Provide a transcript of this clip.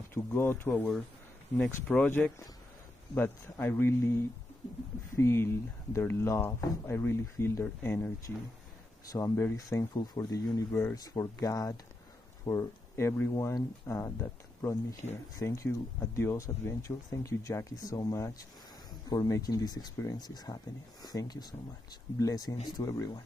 To go to our next project, but I really feel their love, I really feel their energy. So I'm very thankful for the universe, for God, for everyone that brought me here. Thank you, Adios Adventure. Thank you, Jackie, so much for making these experiences happening. Thank you so much. Blessings to everyone.